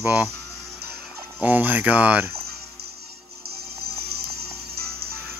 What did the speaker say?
Ball. Oh my god.